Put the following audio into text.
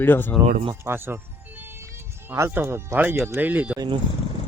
પડ્યો હતો રોડમાં પાછળ હાલતો હતો, ભાળી ગયો, લઈ લીધો એનું.